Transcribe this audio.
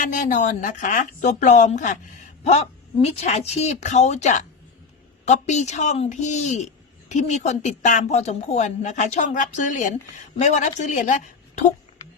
แน่นอนนะคะ ตัวปลอมค่ะ เพราะมิจฉาชีพเขาจะ ก๊อปปี้ช่องที่มีคนติดตามพอสมควรนะคะ ช่องรับซื้อเหรียญไม่ว่ารับซื้อเหรียญและทุก